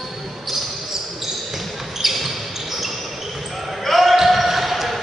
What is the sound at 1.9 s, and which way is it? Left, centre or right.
Basketball bounce, centre.